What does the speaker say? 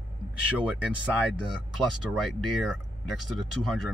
Show it inside the cluster right there next to the 200.